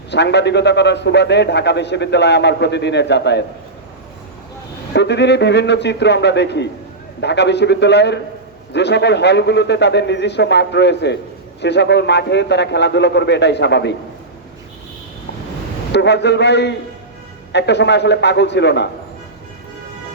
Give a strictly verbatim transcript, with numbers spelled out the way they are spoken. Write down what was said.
সাংবাদিকতা করার সুবাদে ঢাকা বিশ্ববিদ্যালয় আমার প্রতিদিনের যাতায়াত। প্রতিদিনই বিভিন্ন চিত্র আমরা দেখি। ঢাকা বিশ্ববিদ্যালয়ের যে সকল হলগুলোতে তাদের নিজস্ব মাঠ রয়েছে, সে সকল মাঠে তারা খেলাধুলা করবে, এটাই স্বাভাবিক। তোফাজ্জল ভাই একটা সময় আসলে পাগল ছিল না।